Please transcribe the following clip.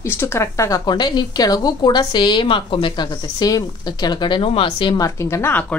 ಇಷ್ಟು ಕರೆಕ್ಟಾಗಿ ಹಾಕೊಂಡೆ. ನೀವು ಕೆಳಗೂ ಕೂಡ ಸೇಮ್ ಹಾಕ್ಕೊಬೇಕಾಗುತ್ತೆ, ಸೇಮ್ ಕೆಳಗಡೆನೂ ಸೇಮ್ ಮಾರ್ಕಿಂಗನ್ನು ಹಾಕೊಳ್ಳಿ.